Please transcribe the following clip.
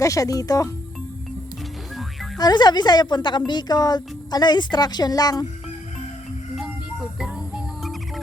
Siya dito. Ano sabi sa'yo? Punta kang Bicol. Ano, instruction lang? Hanggang Bicol, pero hindi naman po.